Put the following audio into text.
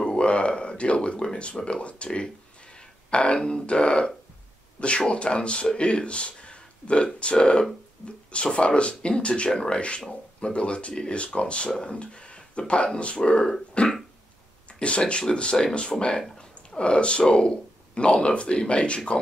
Deal with women's mobility. And the short answer is that so far as intergenerational mobility is concerned, the patterns were essentially the same as for men. So none of the major